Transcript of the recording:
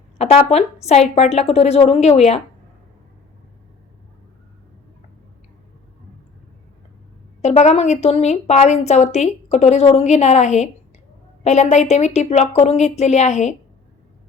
आता आपण साईड पार्टला कटोरी जोडून घेऊया. तर बघा मग इथून मी 0.25 इंचावरती कटोरी जोडून घेणार आहे. पहिल्यांदा इथे मी टिप लॉक करून घेतलेली आहे.